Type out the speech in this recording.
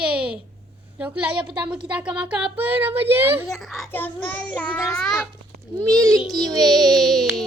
Okay. Coklat yang pertama kita akan makan apa nama dia? Coklat. Milky Way.